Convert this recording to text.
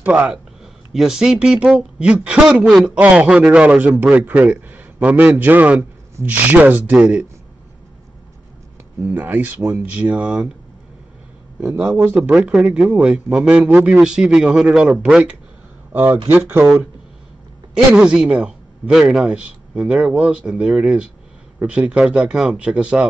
Spot. You see, people, you could win all $100 in break credit. My man John just did it. Nice one, John. And that was the break credit giveaway. My man will be receiving a $100 break gift code in his email. Very nice. And there it was, and there it is. RipCityCards.com. Check us out.